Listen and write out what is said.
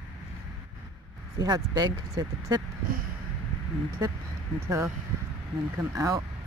See how it's big? So at the tip and tip until, and then come out.